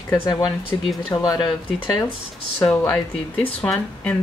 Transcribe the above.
Because I wanted to give it a lot of details, so I did this one and